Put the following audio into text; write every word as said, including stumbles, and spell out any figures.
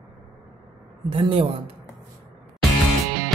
धन्यवाद।